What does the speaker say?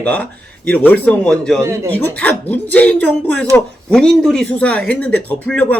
이런 월성 원전 네네네. 이거 다 문재인 정부에서 본인들이 수사했는데 덮으려고 한.